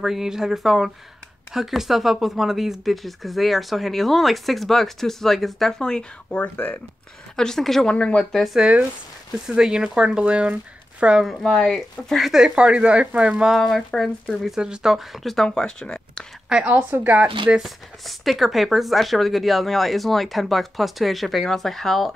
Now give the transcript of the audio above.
You need to have your phone. Hook yourself up with one of these bitches because they are so handy. It's only like $6 too, so like it's definitely worth it. Oh, just in case you're wondering what this is, this is a unicorn balloon from my birthday party that my mom, my friends threw me, so just don't question it. I also got this sticker paper. This is actually a really good deal. I think it's only like $10 plus 2-day shipping, and I was like, hell.